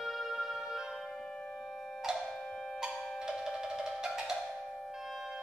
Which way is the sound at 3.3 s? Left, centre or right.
Centre.